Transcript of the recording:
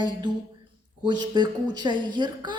Йду, хоч пекуча й гірка.